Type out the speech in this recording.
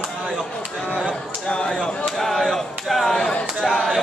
加油！加油！加油！加油！加油！加油！